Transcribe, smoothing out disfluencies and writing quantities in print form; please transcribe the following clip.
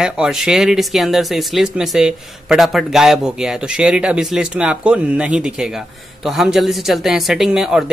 और शेयरइट इसके अंदर से इस लिस्ट में से फटाफट गायब हो गया है। तो शेयरइट अब इस लिस्ट में आपको नहीं दिखेगा। तो हम जल्दी से चलते हैं सेटिंग में और।